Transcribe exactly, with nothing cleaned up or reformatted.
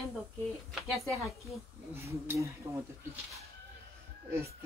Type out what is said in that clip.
¿Qué, qué haces aquí? ¿Cómo te explico? Este.